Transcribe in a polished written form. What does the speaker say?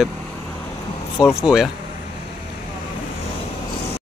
Volvo ya.